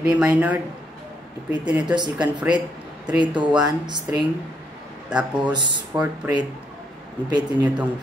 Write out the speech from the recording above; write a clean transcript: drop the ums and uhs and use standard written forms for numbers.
B minor, ipitin ito second fret, 3, 2, 1 string. Tapos fourth fret, ipitin nyo itong